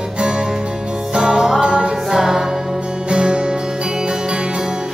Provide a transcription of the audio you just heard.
สอนสั่ง